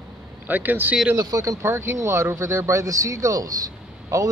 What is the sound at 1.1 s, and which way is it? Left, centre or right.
Speech, right.